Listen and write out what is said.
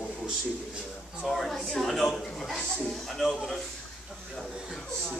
Sorry, I know, but.